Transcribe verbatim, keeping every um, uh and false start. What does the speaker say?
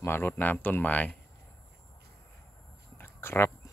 มารดน้ำต้นไม้ นะครับ